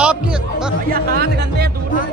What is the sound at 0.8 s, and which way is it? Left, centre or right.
Speech, right.